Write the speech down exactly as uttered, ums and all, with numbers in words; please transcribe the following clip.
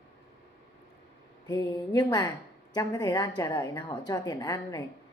Thì nhưng mà trong cái thời gian chờ đợi là họ cho tiền ăn này.